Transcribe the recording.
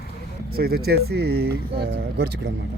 So ఇది వచ్చేసి గోరుచిక్కుడు అనమాట.